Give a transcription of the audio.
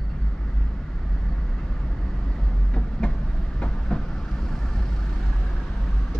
(no speech)